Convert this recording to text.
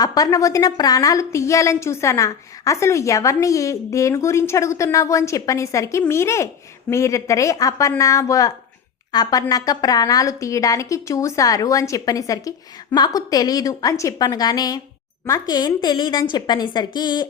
అపర్ణ వదిన ప్రాణాలు తీయాలని చూసానా? అసలు ఎవరిని దేని గురించి అడుగుతున్నావు అని చెప్పనేసరికి మీరిద్దరే అపర్ణక్క ప్రాణాలు తీయడానికి చూశారు అని చెప్పనేసరికి మాకు తెలీదు అని చెప్పనగానే మాకేం తెలియదని చెప్పనేసరికి.